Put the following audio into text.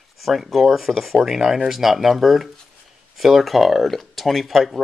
Frank Gore for the 49ers, not numbered. Filler card, Tony Pike.